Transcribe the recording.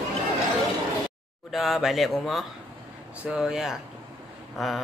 Udah balik rumah. So yeah.